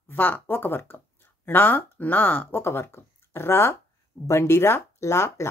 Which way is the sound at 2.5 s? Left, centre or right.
Left.